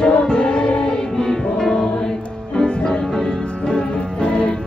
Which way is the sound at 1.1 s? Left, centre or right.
Centre.